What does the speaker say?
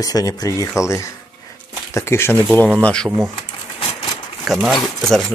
Сьогодні приїхали. Таких ще не було на нашому каналі. Зараз.